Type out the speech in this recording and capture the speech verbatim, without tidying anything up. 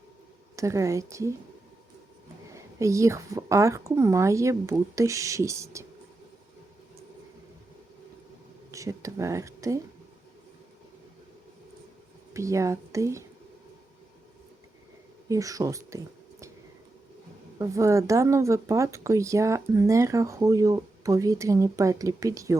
Третій. Їх в арку має бути шість. Четвертий, п'ятий і шостий. В даному випадку я не рахую повітряні петлі підйому.